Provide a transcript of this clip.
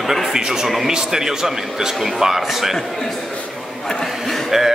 Per ufficio sono misteriosamente scomparse.